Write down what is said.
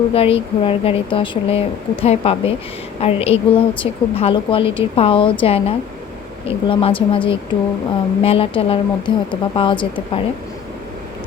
গাড়ি, ঘোড়ার গাড়ি তো আসলে কোথায় পাবে? আর এগুলো হচ্ছে খুব ভালো কোয়ালিটির পাওয়াও যায় না। এগুলো মাঝে মাঝে একটু মেলা টেলার মধ্যে হয়তো বা পাওয়া যেতে পারে।